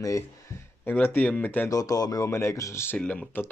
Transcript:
Niin. En kyllä tiedä, miten tuo toimii, vai meneekö se sille, mutta.